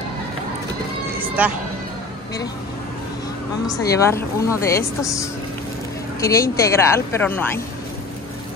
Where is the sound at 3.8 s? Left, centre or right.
Centre.